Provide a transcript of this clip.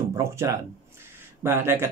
ចម្រុះច្រើន បាទ ដែល។